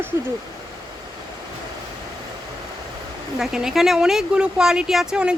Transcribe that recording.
সুযোগ। দেখেন এখানে অনেকগুলো কোয়ালিটি আছে, অনেক।